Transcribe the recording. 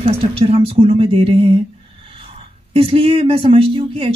Infrastructure हम स्कूलों में दे रहे हैं। इसलिए मैं समझती हूँ कि।